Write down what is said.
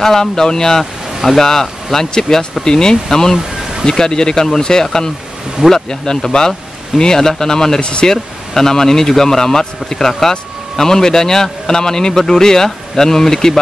Alam, daunnya agak lancip ya seperti ini, namun jika dijadikan bonsai akan bulat ya dan tebal. Ini adalah tanaman dari sisir. Tanaman ini juga merambat seperti kerakas, namun bedanya tanaman ini berduri ya dan memiliki